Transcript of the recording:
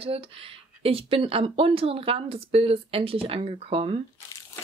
Ich bin am unteren Rand des Bildes endlich angekommen.